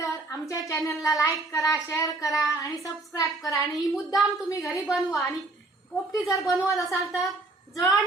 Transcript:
तर आमच्या चॅनलला लाईक करा, शेअर करा आणि सबस्क्राईब करा. आणि ही मुद्दाम तुम्ही घरी बनवा आणि पोपटी जर बनवत असाल तर जळण.